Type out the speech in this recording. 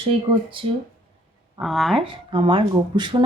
করছো। আর আমার গোপুসোনা।